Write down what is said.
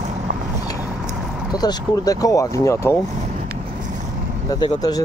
To też kurde koła gniotą. Dlatego też